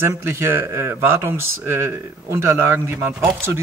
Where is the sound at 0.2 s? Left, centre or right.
Right.